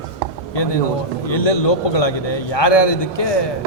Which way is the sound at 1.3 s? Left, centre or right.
Left.